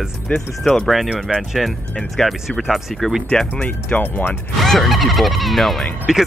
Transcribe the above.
This is still a brand new invention and it's got to be super top secret. We definitely don't want certain people knowing. Because